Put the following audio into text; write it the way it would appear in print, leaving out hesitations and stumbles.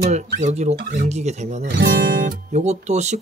을 여기로 옮기게 되면은 요것도